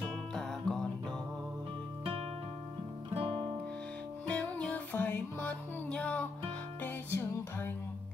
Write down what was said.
Chúng ta còn đôi. Nếu như phải mất nhau để trưởng thành.